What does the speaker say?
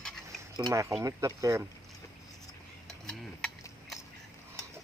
สูตรใหม่ของมิสเตอร์เกม